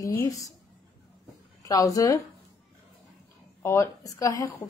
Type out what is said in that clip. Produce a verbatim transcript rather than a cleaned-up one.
Sleeves, trouser और इसका है।